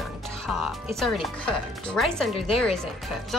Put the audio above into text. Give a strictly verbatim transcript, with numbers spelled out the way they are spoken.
On top. It's already cooked. The rice under there isn't cooked. There's